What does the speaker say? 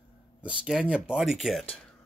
The Scania body kit.